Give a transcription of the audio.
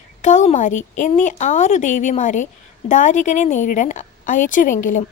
കൗമാരി എന്നീ 6 ദേവിമാരെ ദാരികനെ നേരിടാൻ അയച്ചുവെങ്കിലും.